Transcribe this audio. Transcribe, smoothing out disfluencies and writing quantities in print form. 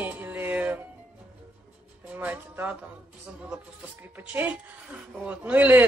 Или, понимаете, да, там забыла просто скрипачей. Вот. Ну или